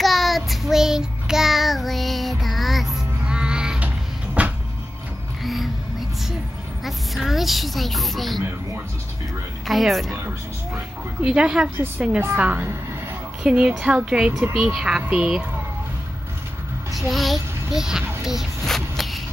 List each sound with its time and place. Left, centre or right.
0.0 s child singing: centre
3.3 s a sound: centre
5.4 s music: centre
6.8 s a sound: centre
9.7 s speech: centre
10.1 s speech: right
11.2 s speech: centre
17.1 s a child's voice: centre
18.2 s a sound: centre